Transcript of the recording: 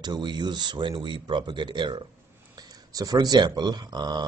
We use when we propagate error. So for example,